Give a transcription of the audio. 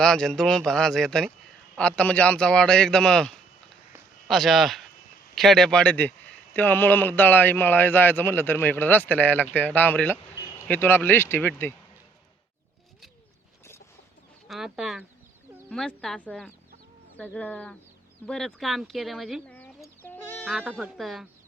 आमच्या दळून पण आज येताना आता म्हणजे आमचा वाडा एकदम अशा खेड्यापाड्यात आहे, तेव्हामुळं मग दळाई मळाई जायचं म्हणलं तर मग इकडं रस्त्याला यायला लागते डांबरीला. इथून आपली इष्टी भेटते. आता मस्त असं सगळं बरंच काम केलं, म्हणजे आता फक्त.